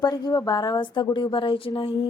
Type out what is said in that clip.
दुपारी किंवा 12 वाजता गुढी उभारायची नाही.